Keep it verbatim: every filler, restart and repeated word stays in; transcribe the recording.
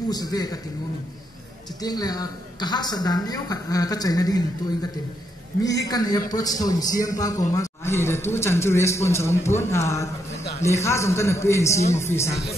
Pu se ve ka tin mi chiting le ka ha sa dan neu khat ka chaina ding to in ka tin mi hi kan approach tho in C M pa ko ma hi le tu chan chu response om pun a lekha jong kan pe in C M office a.